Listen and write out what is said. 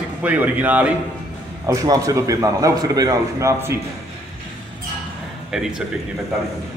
Kupují originály a už mám předobjednáno, nebo předobjednáno, už mám přijít. Edice pěkně metalický.